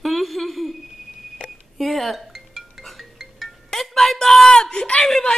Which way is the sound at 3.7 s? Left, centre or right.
Centre.